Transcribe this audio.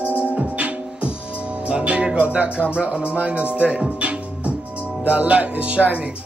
My nigga got that camera on a -10. That light is shining.